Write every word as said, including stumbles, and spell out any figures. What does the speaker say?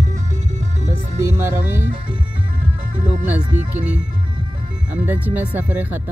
बस देमा रवे लोग नज़दीक नहीं। हमदन मैं सफ़र ख़त्म।